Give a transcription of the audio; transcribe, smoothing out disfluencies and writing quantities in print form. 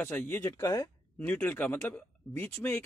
सा ये झटका है न्यूट्रल का, मतलब बीच में एक।